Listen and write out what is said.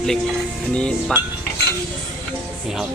เหล็ก อันนี้ปลั๊ก นี่ครับ